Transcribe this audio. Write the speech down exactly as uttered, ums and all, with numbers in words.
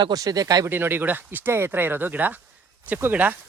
ವರ್ಷ ಇದೆ ಕಾಯ್ಬಿಟ್ಟು ನೋಡಿ ಗಿಡ. ಇಷ್ಟೇ ಎತ್ತರ ಇರೋದು ಗಿಡ, ಚಿಕ್ಕ ಗಿಡ.